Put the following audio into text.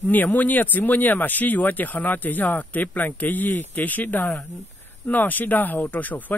Niam muaj nyiaj txiv muaj nyiaj mas sib yuav ces qhov no ces yog kev plees kev yig kev sib dag noj sib dag haus rau saum huab.